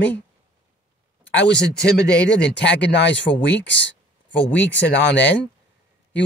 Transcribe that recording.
Me. I was intimidated, antagonized for weeks and on end. He